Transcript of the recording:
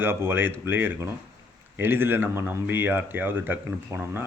பாதுகாப்பு வளையத்துக்குள்ளேயே இருக்கணும். எளிதில் நம்ம நம்பி யார்கிட்டையாவது டக்குன்னு போனோம்னா.